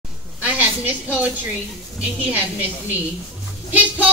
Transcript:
I have missed poetry, and he has missed me. His poetry.